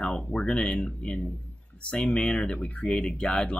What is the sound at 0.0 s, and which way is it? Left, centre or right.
Speech, centre.